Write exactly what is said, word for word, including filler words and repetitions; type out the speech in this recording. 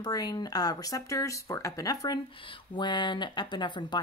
Membrane uh, receptors for epinephrine. When epinephrine binds